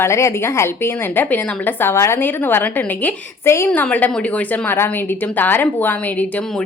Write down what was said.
വളരെയധികം ഹെൽപ്പ് ചെയ്യുന്നുണ്ട്. പിന്നെ നമ്മുടെ സവാള നീരെന്ന് പറഞ്ഞിട്ടുണ്ടെങ്കിൽ സെയിം നമ്മളുടെ മുടി കൊഴിച്ചിൽ മാറാൻ വേണ്ടിയിട്ടും താരം പോകാൻ വേണ്ടിയിട്ടും മുടി